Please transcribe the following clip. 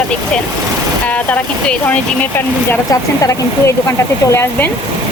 দেখছেন তারা কিন্তু এই ধরনের জিমের প্যান্ট যারা চাচ্ছেন তারা কিন্তু এই দোকানটাতে চলে আসবেন।